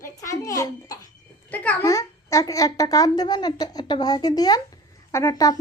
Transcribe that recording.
হ্যাঁ, একটা কার্ড দেবেন, একটা একটা ভাইয়াকে দিয়েন আর একটা।